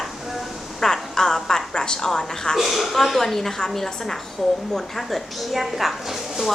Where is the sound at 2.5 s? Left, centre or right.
Centre.